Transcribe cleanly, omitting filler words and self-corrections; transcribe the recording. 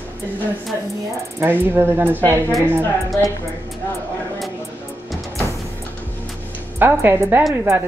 Is it going to set me up? Are you really going to try to get another? Or leg first? Or leg. Okay, the battery's about to